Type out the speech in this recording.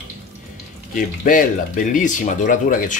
Che bella, bellissima doratura che